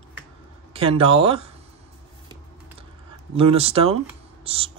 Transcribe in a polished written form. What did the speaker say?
Candela, Lunastone,